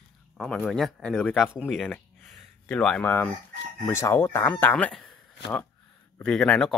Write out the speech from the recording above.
Đó mọi người nhé, NPK Phú Mỹ này này. Cái loại mà 16 8 8 đấy. Đó. Vì cái này nó có.